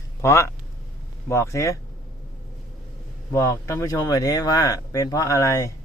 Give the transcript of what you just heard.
เพราะ บอกสิ บอกท่านผู้ชมหน่อยดิว่าเป็นเพราะอะไร